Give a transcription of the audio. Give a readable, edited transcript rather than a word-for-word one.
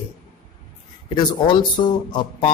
It is also a